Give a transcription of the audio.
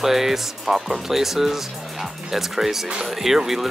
Place, popcorn places. That's crazy. But here we